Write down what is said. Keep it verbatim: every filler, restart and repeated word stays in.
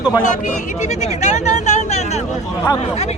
তো ভাই। আপনি ইটিভি থেকে, দাঁড়ান দাঁড়ান দাঁড়ান দাঁড়ান দাঁড়ান। আমি।